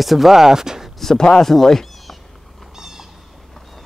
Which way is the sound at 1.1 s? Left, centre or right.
Centre.